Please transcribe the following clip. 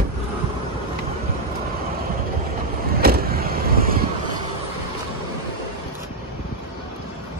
(no speech)